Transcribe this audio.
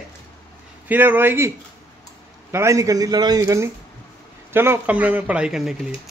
फिर रोएगी। लड़ाई नहीं करनी, लड़ाई नहीं करनी। चलो कमरे में पढ़ाई करने के लिए।